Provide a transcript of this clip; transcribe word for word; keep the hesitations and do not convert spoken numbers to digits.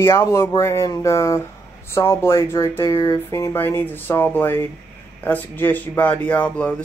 Diablo brand uh, saw blades right there. If anybody needs a saw blade, I suggest you buy Diablo.